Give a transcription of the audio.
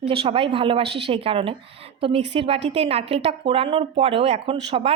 যে সবাই ভালোবাসি সেই কারণে। তো মিক্সির বাটিতে নারকেলটা কোড়ানোর পরেও এখন সবার।